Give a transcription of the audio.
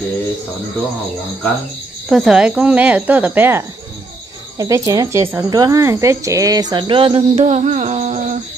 Bây giờ con mẹ ở tôi tập bé à? Bé chị nó chị sẵn đua ha, bé chị sẵn đua đua đua ha.